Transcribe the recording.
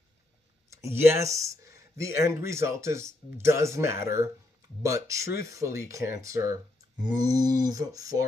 Yes, the end result does matter, but truthfully, Cancer, move forward.